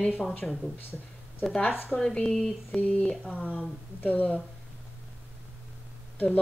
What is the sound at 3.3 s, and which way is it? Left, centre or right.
Speech, left.